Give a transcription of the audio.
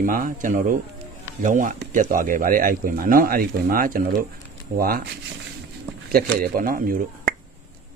မှာကျွန်တော်တို့လုံးဝပြတ်သွားခဲ့ပါတယ်။အဲ့ဒီခွင်မှာနော်အဲ့ဒီခွင်မှာကျွန်တော်တို့ဟိုကပြတ်ခဲ့တယ်ပေါ့နော်အမျိုးတို့။